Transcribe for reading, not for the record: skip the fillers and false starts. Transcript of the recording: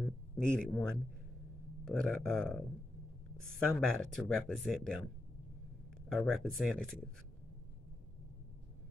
Needed one, but somebody to represent them, a representative.